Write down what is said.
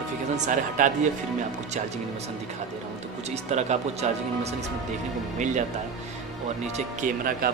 Notification सारे हटा दिए, फिर मैं आपको चार्जिंग एनिमेशन दिखा दे रहा हूँ। तो कुछ इस तरह का आपको चार्जिंग एनिमेशन इसमें देखने को मिल जाता है। और नीचे कैमरा का।